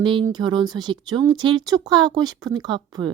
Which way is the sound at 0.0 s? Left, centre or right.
Centre.